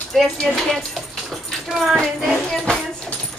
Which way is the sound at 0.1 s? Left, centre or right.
Centre.